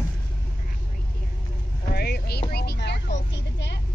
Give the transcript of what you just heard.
Right here. Right? Avery, be careful. See the deck?